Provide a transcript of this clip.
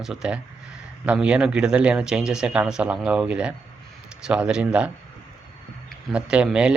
ಅನಿಸುತ್ತೆ. ನಮಗೇನು ಗಿಡದಲ್ಲಿ ಏನೋ ಚೇಂಜಸ್ಸೇ ಕಾಣಿಸಲ್ಲ, ಹಂಗೆ ಹೋಗಿದೆ. ಸೊ ಅದರಿಂದ ಮತ್ತು ಮೇಲೆ.